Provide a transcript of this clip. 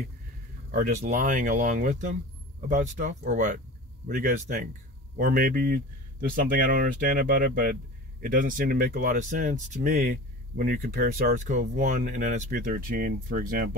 Are just lying along with them about stuff, or what? What do you guys think? Or maybe there's something I don't understand about it, but it doesn't seem to make a lot of sense to me when you compare SARS-CoV-1 and NSP13, for example.